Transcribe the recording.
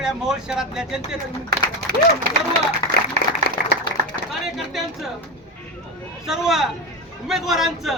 मोहोळ शहरातल्या जनतेचं, सर्व कार्यकर्त्यांचं, सर्व उमेदवारांचं.